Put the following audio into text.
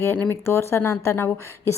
ನಿಮಗೆ ತೋರ್ಸೋಣ ಅಂತ ನಾವು.